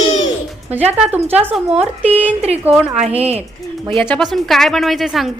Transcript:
म्हणजे आता तुमच्या समोर तीन त्रिकोण आहेत. मग याच्यापासून काय बनवायचंय सांग.